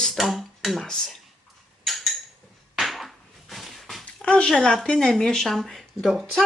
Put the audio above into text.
Czystą masę. A żelatynę mieszam do